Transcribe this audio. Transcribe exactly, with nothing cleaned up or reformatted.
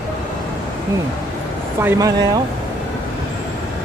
อืม ไฟมาแล้ว